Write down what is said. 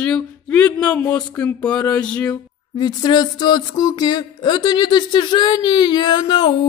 Видно, мозг им поразил. Ведь средство от скуки — это не достижение науки.